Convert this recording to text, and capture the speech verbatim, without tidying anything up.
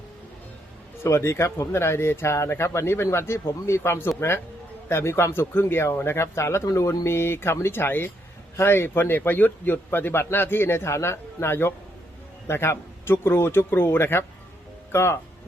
สวัสดีครับ ผมทนายเดชานะครับ วันนี้เป็นวันที่ผมมีความสุขนะฮะแต่มีความสุขครึ่งเดียวนะครับศาลรัฐธรรมนูญมีคำวินิจฉัยให้พลเอกประยุทธ์หยุดปฏิบัติหน้าที่ในฐานะนายกนะครับ จุกรูจุกรูนะครับ ก็